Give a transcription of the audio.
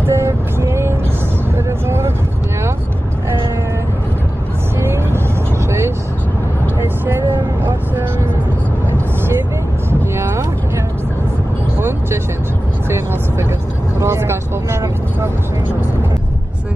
5 oder so. Ja. 6. 6. 7, 8, 9. Ja. Ja. Und 10. 10 hast du vergessen. Oder hast du gar nicht draufgeschrieben? Nein, hab ich nicht draufgeschrieben.